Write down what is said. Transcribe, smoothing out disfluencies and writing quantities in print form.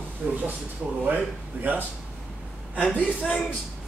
They will just explode away, the gas. And these things